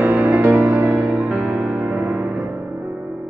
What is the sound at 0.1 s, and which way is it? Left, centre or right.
Music, right.